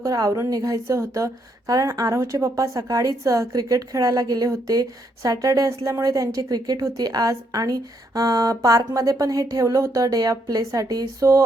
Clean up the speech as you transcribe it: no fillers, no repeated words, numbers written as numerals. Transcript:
आवरून निघायचं होतं, कारण आरवचे पप्पा सकाळीच क्रिकेट खेळायला गेले होते. सॅटर्डे असल्यामुळे त्यांची क्रिकेट होती आज आणि पार्कमध्ये पण हे ठेवलं होतं डे ऑफ प्लेसाठी. सो.